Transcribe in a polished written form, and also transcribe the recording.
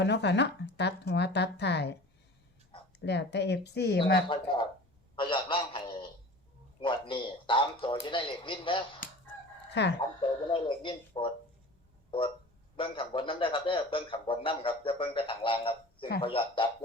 เนาะค่ะเนาะตัดหัวตัดถ่าย แล้วแต่ FC มัก พยอดว่างให้งวดนี้สามตัวอยู่ในเลขวินนะ ค่ะ สามตัวอยู่ในเลขวินโปรดเบิ้งข้างบนน้ำได้ครับเด้อเบิ้งข้างบนน้ำครับอย่าเบิ้งแต่ข้างล่างครับซึ่งพยอดจับ